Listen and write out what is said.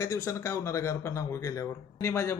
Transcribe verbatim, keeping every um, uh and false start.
दिवसानं काय होणार आहे गार पाण्यानं आंघोळ केल्यावर? आणि माझ्या.